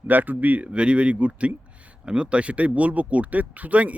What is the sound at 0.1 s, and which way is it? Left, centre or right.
Speech, right.